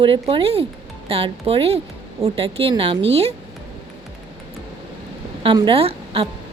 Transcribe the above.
করে পরে তারপরে ওটাকে নামিয়ে আমরা।